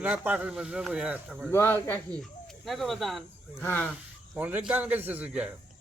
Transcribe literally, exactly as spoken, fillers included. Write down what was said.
না, পাটের মধ্যে বসে একটা বল কাকি। না গো বাজান। হ্যাঁ। অনেক গান গেছে তুই।